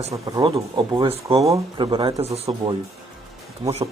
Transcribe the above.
На природу, обов'язково прибирайте за собою, тому що.